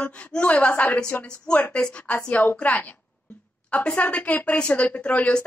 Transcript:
Nuevas agresiones fuertes hacia Ucrania. A pesar de que el precio del petróleo está